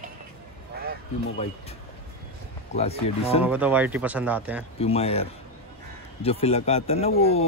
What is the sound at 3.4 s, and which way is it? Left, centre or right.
Speech, centre.